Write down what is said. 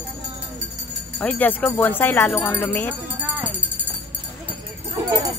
Oy, Diyos ko, bonsai, lalo kang lumit.